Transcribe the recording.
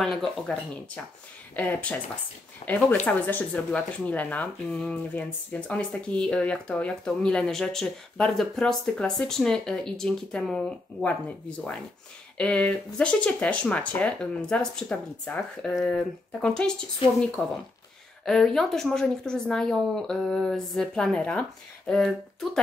Ogarnięcia przez Was. W ogóle cały zeszyt zrobiła też Milena, więc on jest taki, jak to Mileny rzeczy, bardzo prosty, klasyczny i dzięki temu ładny wizualnie. W zeszycie też macie, zaraz przy tablicach, taką część słownikową. Ją też może niektórzy znają z planera. Tutaj